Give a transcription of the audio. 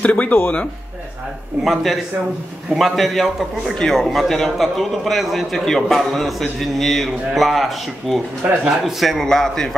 Distribuidor, né? O material tá tudo aqui, ó. O material tá todo presente aqui, ó. Balança, dinheiro, plástico, o celular, tem